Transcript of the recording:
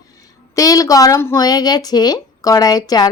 তেল গরম হয়ে গেছে, কড়াইয়ের চার।